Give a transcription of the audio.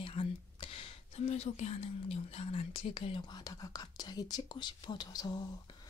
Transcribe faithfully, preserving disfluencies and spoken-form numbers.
안, 선물 소개하는 영상은 안 찍으려고 하다가 갑자기 찍고 싶어져서.